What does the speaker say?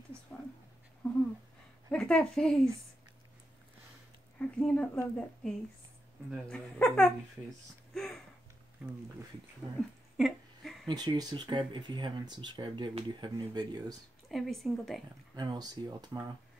This one. Oh, look at that face. How can you not love that face? That little lady face. Little goofy cover. Yeah. Make sure you subscribe if you haven't subscribed yet. We do have new videos every single day. Yeah. And we'll see you all tomorrow.